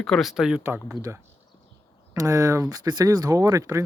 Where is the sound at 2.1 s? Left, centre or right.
Right.